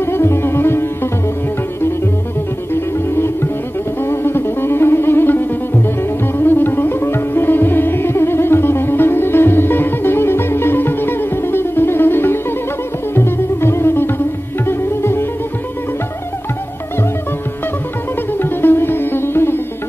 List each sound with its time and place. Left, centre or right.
0.0 s music: left
4.0 s music: left
14.7 s sitar: left
18.4 s sitar: left